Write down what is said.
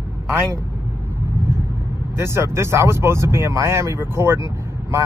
I was supposed to be in Miami recording my